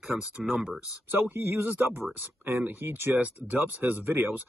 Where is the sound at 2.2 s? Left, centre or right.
Right.